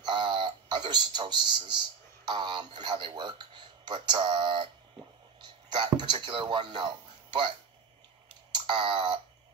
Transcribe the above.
Other cetosises and how they work, but that particular one, no. But